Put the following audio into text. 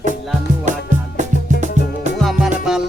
জেলা নোয়াখালী। ও আমার।